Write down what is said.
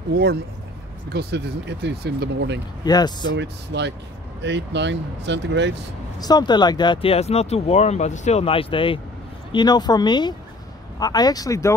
Warm because it is in the morning. Yes. So it's like 8-9 centigrades. Something like that, yeah. It's not too warm, but it's still a nice day. You know, for me, I actually don't.